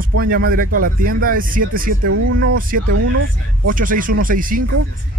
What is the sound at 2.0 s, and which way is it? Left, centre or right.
Speech, right.